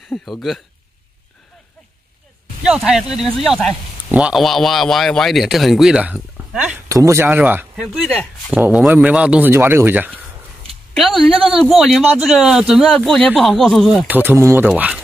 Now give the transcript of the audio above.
猴哥，药材，这个里面是药材。挖一点，这很贵的。啊？土木香是吧？很贵的。我们没挖到东西，就挖这个回家。刚才人家都是过年挖这个，准备过年不好过，是不是？偷偷摸摸的挖。